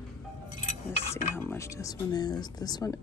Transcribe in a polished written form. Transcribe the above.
Let's see how much this one is. This one